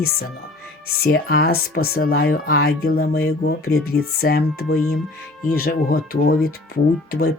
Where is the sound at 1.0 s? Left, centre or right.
Left.